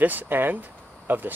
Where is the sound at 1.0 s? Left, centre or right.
Right.